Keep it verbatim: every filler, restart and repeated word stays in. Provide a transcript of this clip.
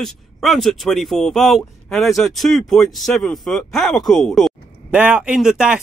Runs at twenty-four volt and has a two point seven foot power cord. Now in the D A F